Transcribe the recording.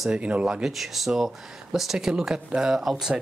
Luggage. So let's take a look at outside.